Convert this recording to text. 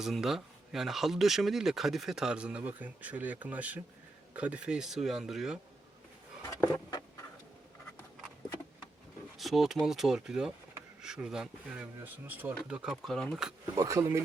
Tarzında. Yani halı döşeme değil de kadife tarzında. Bakın şöyle yakınlaştırayım. Kadife hissi uyandırıyor. Soğutmalı torpido. Şuradan görebiliyorsunuz. Torpido kapkaranlık. Bakalım.